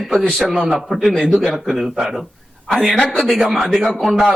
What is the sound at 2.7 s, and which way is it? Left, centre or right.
Speech, centre.